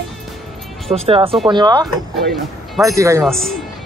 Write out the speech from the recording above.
そしてあそこにはマイティがいます。